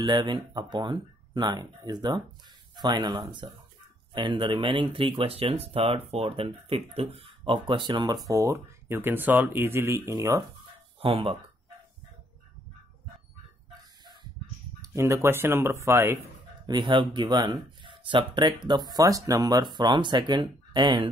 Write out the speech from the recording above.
11 upon 9 is the final answer. And the remaining three questions, third, fourth and fifth of question number 4, you can solve easily in your homework. In the question number 5, we have given subtract the first number from second and